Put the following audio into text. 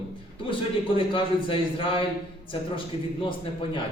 Тому сьогодні, коли кажуть за Ізраїль, це трошки відносне поняття.